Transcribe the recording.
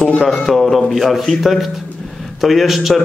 Rysunkach to robi architekt, to jeszcze